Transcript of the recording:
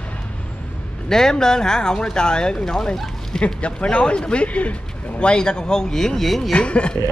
Đếm lên hả họng nó, trời ơi con nhỏ này. Chụp phải nói nó biết chứ. Quay ta còn hô diễn diễn diễn.